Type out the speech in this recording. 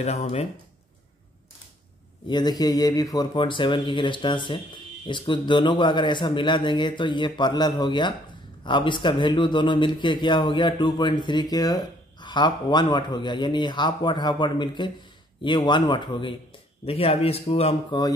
रहा हूँ मैं। ये देखिए, ये भी 4.7 की रेजिस्टेंस है। इसको दोनों को अगर ऐसा मिला देंगे तो ये पैरेलल हो गया। अब इसका वैल्यू दोनों मिलके क्या हो गया, 2.3 के हाफ 1 वाट हो गया, यानी हाफ वाट हाफ वाट मिलके ये 1 वाट हो गई। देखिए अभी इसको हम।